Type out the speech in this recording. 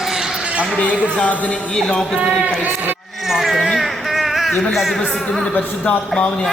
അങ്ങയുടെ ഏകജാതനെ ഈ ലോകത്തിലേക്ക് അയച്ചു മാത്രമേ ഇവൻ അധിവസിക്കുന്നതിന് പരിശുദ്ധാത്മാവിനെ.